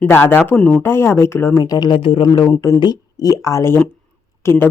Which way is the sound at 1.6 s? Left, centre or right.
Left.